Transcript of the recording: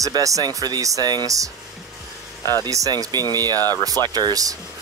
The best thing for these things being the reflectors.